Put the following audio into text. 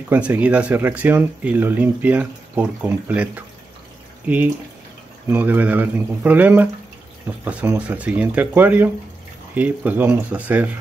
Enseguida hace reacción y lo limpia por completo y no debe de haber ningún problema. Nos pasamos al siguiente acuario y pues vamos a hacer.